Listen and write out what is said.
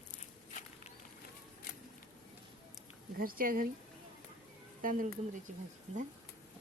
घरच्या घरी तांदूळ कुंदऱ्याची भाजी झाली.